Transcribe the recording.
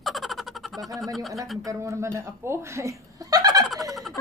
Baka naman yung anak magkaroon naman ng apo.